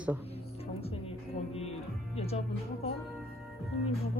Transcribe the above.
경순이 거기 여자분 협업, 형님 협업.